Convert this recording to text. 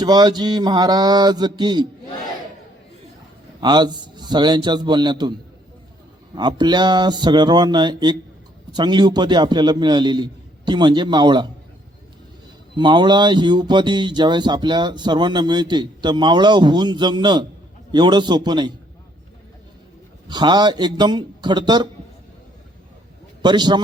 शिवाजी महाराज की. आज सगळ्यांच्याच बोलण्यातून आपल्या सर्वांना एक चांगली उपाधी आपल्याला मिळालेली, ती म्हणजे मावळा. मावळा ही उपाधी ज्यावेळेस आपल्या सर्वांना मिळते, तर मावळा होऊन जगणं एवढं सोपं नाही. हा एकदम खडतर परिश्रम.